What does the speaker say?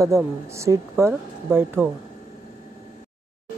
कदम, seat पर बैठो।